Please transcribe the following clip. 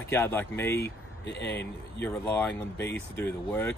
Backyard like me, and you're relying on bees to do the work.